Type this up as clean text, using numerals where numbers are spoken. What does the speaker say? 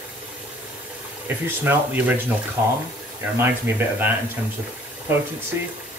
If you smelt the original Kong, it reminds me a bit of that in terms of potency.